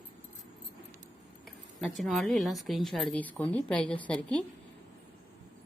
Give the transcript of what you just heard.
నచ్చిన వాళ్ళు ఇలా స్క్రీన్ షాట్ తీసుకోండి. ప్రైస్ వచ్చేసరికి.